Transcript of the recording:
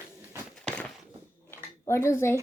Bu arada zayıf.